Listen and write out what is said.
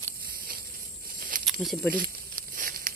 Masih peduli.